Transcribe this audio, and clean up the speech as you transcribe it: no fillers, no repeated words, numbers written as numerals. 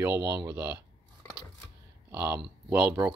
The old one where the weld broke.